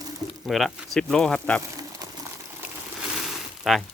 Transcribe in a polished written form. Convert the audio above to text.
มื้อละ 10 โลครับตับ ไป